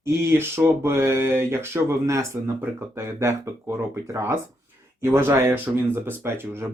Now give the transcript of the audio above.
І щоб, якщо ви внесли, наприклад, дехто робить раз і вважає, що він забезпечив вже.